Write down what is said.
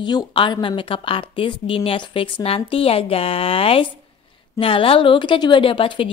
You Are My Makeup Artist di Netflix nanti ya guys. Nah, lalu kita juga dapat video.